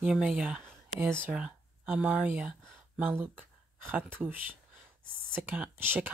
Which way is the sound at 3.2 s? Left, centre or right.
Right.